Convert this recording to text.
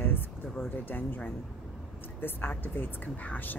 Is the rhododendron. This activates compassion.